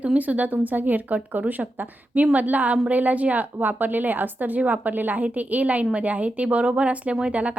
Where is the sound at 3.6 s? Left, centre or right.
Right.